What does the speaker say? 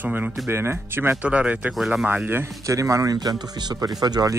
Sono venuti bene. Ci metto la rete, quella maglie, che rimane un impianto fisso per i fagioli.